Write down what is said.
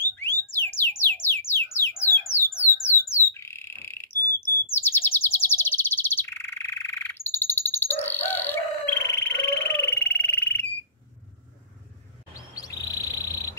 (no speech)